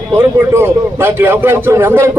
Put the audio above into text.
కోరుకుంటూ నాకు ఈ అవకాశం అందరికీ.